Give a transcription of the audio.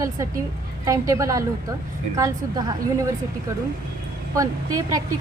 साठी टाईमटेबल आलं होतं कालसुद्धा युनिव्हर्सिटीकडून, पण ते प्रॅक्टिकल.